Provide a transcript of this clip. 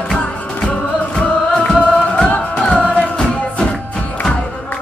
Denn wir sind die Heiden.